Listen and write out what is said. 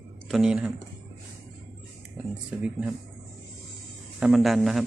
ตัวนี้นะครับ ดันสวิตช์นะครับ ถ้ามันดันนะครับ